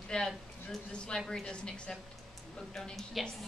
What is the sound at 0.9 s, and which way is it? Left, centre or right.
A woman's voice, left.